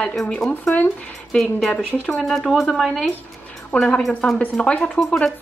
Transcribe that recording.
Halt irgendwie umfüllen, wegen der Beschichtung in der Dose, meine ich. Und dann habe ich uns noch ein bisschen Räuchertofu dazu.